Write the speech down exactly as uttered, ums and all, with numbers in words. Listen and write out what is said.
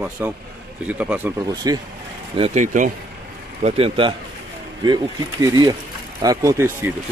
Informação que a gente está passando para você, né, até então, para tentar ver o que teria acontecido.